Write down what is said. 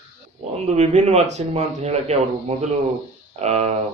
ಒಂದು ವಿಭಿನ್ನವಾದ ಸಿನಿಮಾ ಅಂತ ಹೇಳೋಕ್ಕೆ ಅವರು ಮೊದಲು.